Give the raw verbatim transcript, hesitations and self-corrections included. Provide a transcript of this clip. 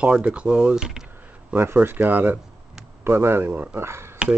Hard to close when I first got it, but not anymore. Ugh, see?